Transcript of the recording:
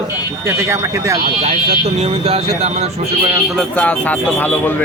কুষ্টিয়া থেকে আমরা খেতে আসবো। জাহিদ স্যার তো নিয়মিত আসে, তার মানে শ্বশুরবাড়ি অঞ্চলের চা স্যার তো ভালো বলবে।